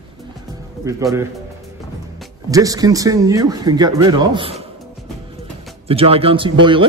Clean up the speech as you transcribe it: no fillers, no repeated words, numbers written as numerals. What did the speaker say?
We've got to discontinue and get rid of the gigantic boiler.